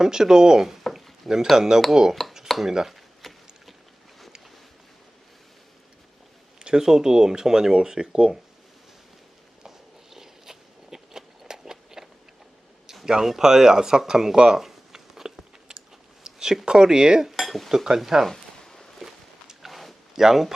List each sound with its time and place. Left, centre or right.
0.0 s speech: centre
3.2 s boat: centre
6.6 s speech: centre
9.6 s walk: centre
13.1 s speech: centre
14.3 s a sound: centre
15.7 s biting: right
16.2 s a sound: centre
16.6 s speech: centre
17.2 s speech: centre
17.8 s speech: centre
18.3 s a sound: centre
18.9 s walk: centre
20.1 s speech: centre